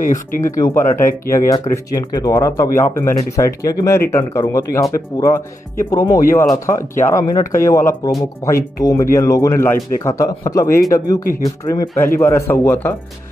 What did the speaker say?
Sting के ऊपर attack किया गया क्रिश्चियन के द्वारा, तब यहाँ पे मैंने डिसाइड किया कि मैं रिटर्न करूंगा। तो यहाँ पे पूरा ये प्रोमो ये वाला था, 11 मिनट का ये वाला प्रोमो भाई 2 मिलियन लोगों ने लाइव देखा था। मतलब AEW की हिस्ट्री में पहली बार ऐसा हुआ था।